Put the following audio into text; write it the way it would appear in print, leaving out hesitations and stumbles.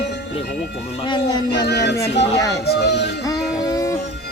เลขหกวงกลมมันมา แม่นแม่นแม่นแม่นแม่นอีหลีอ้าย สวยอีหลี อืม